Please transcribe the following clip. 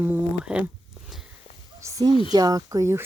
Всім дякую.